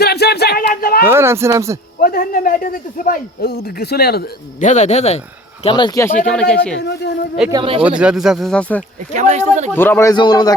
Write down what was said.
হ্যাঁ, নামছে নামছে। ওই দেখেন না, মেয়েটা দেখতেছে ভাই। চলে গেল, দেখা যায়, দেখা যায়। ক্যামেরা কি আসে? ক্যামেরা কি আসে? এই ক্যামেরা ও যাচ্ছে যাচ্ছে যাচ্ছে। ক্যামেরা আসতেছে নাকি? তোরা আবার এই জঙ্গলের মধ্যে।